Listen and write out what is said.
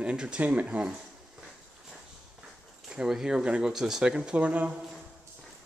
Entertainment home. Okay, we're here. We're going to go to the second floor now.